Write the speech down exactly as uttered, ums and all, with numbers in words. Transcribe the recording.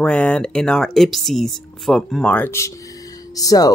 Brand in our Ipsies for March. So.